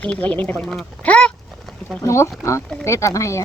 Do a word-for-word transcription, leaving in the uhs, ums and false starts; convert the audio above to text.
นี่คืออย่าเล่นไปบ่อยมาก หนูอ๋อไปตัดมาให้